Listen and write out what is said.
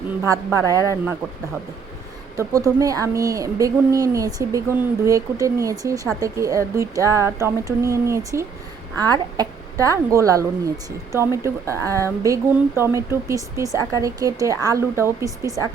ভাত বাড়ায় রান্না করতে হবে। তো প্রথমে আমি বেগুন নিয়ে নিয়েছি, বেগুন ধুয়ে কুটে নিয়েছি, সাথে কি দুইটা টমেটো নিয়ে নিয়েছি আর একটা গোল আলু নিয়েছি। বেগুন tomato piece piece আকারে কেটে আলুটাও পিস পিস।